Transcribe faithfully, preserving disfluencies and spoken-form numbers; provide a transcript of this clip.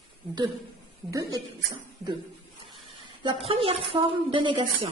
Deux. Deux et plus. Hein, deux. La première forme de négation.